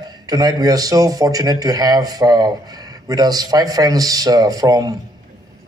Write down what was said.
Tonight we are so fortunate to have with us five friends from